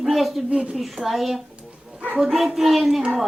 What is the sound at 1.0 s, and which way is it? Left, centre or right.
A man's voice, centre.